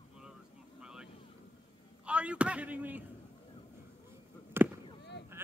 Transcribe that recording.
Whatever's going for my leg. Are you kidding me?